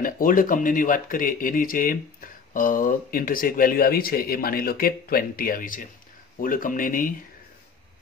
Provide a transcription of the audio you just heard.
અને ઓલ્ડ કંપનીની વાત કરીએ, એની જે ઇન્ટ્રિન્સિક વેલ્યુ આવી છે એ માની લો કે 20 આવી છે ઓલ્ડ કંપનીની.